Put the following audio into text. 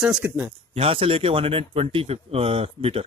Distance कितना है? यहाँ से लेके 120 मीटर।